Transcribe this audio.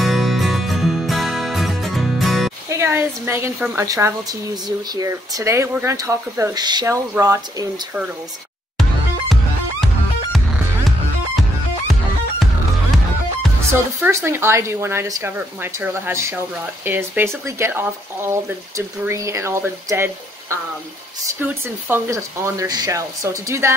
Hey guys, Megan from A Travel to You Zoo here. Today we're going to talk about shell rot in turtles. So the first thing I do when I discover my turtle that has shell rot is basically get off all the debris and all the dead scutes and fungus that's on their shell. So to do that,